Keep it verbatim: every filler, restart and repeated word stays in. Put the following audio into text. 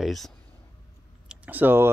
So.